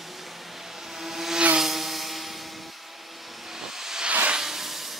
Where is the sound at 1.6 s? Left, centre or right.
Centre.